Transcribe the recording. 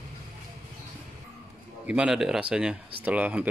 Gimana dek rasanya setelah hampir